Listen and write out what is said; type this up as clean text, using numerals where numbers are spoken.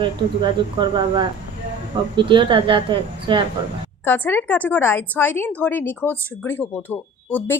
একটু যোগাযোগ করবা বা ভিডিওটা যাতে শেয়ার করবা। কাছাড়ের কাটিগড়ায় 6 দিন ধরে নিখোঁজ গৃহবধূ, উদ্বেগ।